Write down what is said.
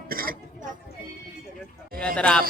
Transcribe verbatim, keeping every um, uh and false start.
तर आप-